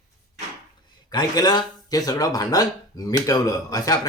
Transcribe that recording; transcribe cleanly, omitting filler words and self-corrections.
काय केलं? ते सगळं भांडण मिटवलं. अशा.